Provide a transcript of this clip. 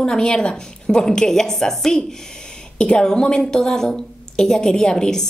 Una mierda, porque ella es así. Y claro, en un momento dado, ella quería abrirse.